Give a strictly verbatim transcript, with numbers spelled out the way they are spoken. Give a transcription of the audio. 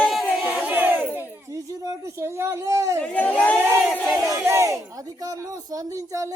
CC road చేయాలి. అధికారులు స్పందించాలి.